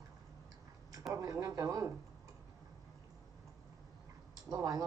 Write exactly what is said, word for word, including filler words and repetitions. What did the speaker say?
여러분, 양념장은 너무 많이 넣.